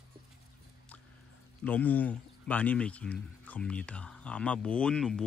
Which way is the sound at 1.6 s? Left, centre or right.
Centre.